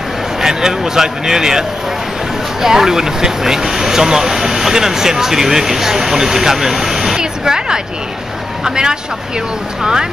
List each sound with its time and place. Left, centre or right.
0.4 s speech: centre
2.6 s speech: centre